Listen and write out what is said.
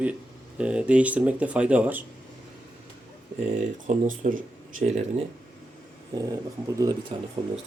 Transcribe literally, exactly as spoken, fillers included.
E, değiştirmekte fayda var. E, kondansatör şeylerini. E, bakın burada da bir tane kondansatör.